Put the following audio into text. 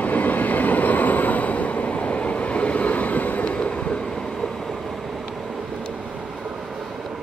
(no speech)